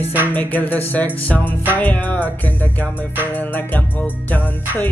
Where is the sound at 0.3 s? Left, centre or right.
Left.